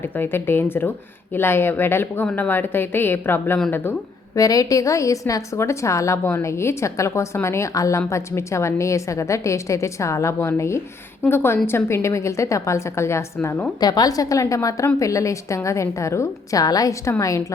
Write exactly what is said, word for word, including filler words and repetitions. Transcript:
వాటితో అయితే డేంజరు. ఇలా వెడల్పుగా ఉన్న వాటితో అయితే ఏ ప్రాబ్లం ఉండదు. వెరైటీగా ఈ స్నాక్స్ కూడా చాలా బాగున్నాయి. చెక్కల కోసమని అల్లం, పచ్చిమిర్చి అవన్నీ వేసా కదా, టేస్ట్ అయితే చాలా బాగున్నాయి. ఇంకా కొంచెం పిండి మిగిలితే తెపాల చెక్కలు చేస్తున్నాను. తెపాల చెక్కలు అంటే మాత్రం పిల్లలు ఇష్టంగా తింటారు, చాలా ఇష్టం మా ఇంట్లో.